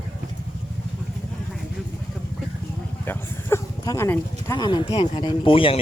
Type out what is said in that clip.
บ้านเฮาก็คือ เดี๋ยว ทั้งอันนั้นแพงค่ะได้นี่ ปูหยัง